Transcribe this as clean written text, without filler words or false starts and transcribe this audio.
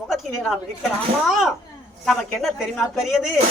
முகத்திலே நாம் இருக்கலாமா? நமக்கு என்ன தெரியுமா பெரியது?